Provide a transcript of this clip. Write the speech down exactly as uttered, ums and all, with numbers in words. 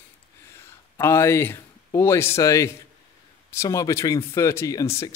I always say somewhere between thirty and sixty.